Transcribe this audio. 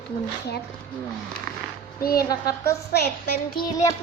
ตูนแคท นี่นะครับก็เสร็จเป็นที่เรียบ